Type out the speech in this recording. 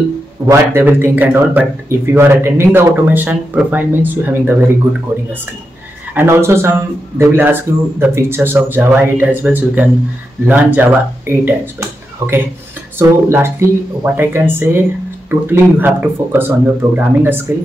What they will think and all, but if you are attending the automation profile means you having the very good coding skill. And also some they will ask you the features of Java 8 as well, so you can learn Java 8 as well. Okay, so lastly what I can say, totally you have to focus on your programming skill.